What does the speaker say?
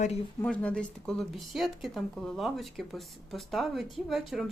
Можна десь коло бесідки, там коло лавочки поставити і вечором.